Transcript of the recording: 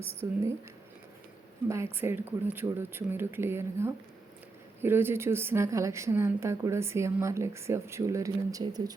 వస్తుంది. Back side కూడా చూడొచ్చు మీరు క్లియర్గా. ఈరోజు చూస్తున్న కలెక్షన్ అంతా కూడా CMR legacy of jewellery నుంచి అయితే.